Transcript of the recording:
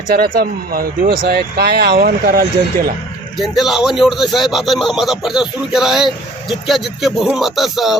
प्रचाराचा दिवस आहे, काय आव्हान कराल जनतेला? जनतेला आव्हान एवढं आहे साहेब, आता माझा प्रचार सुरू केला आहे. जितक्या जितके बहुमता.